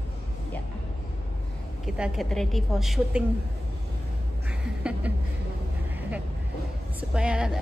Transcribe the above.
Ya, kita get ready for shooting. Supaya